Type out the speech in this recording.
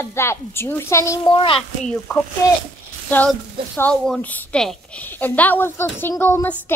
That juice anymore after you cook it, so the salt won't stick. And that was the single mistake.